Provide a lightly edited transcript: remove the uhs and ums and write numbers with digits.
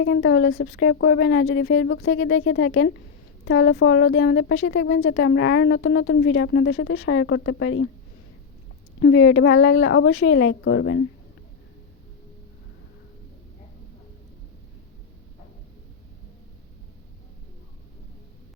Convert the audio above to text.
থাকেন তাহলে সাবস্ক্রাইব করবেন, আর যদি ফেসবুক থেকে দেখে থাকেন তাহলে ফলো দিয়ে আমাদের পাশে থাকবেন, যাতে আমরা আরও নতুন নতুন ভিডিও আপনাদের সাথে শেয়ার করতে পারি। ভিডিওটি ভালো লাগলে অবশ্যই লাইক করবেন।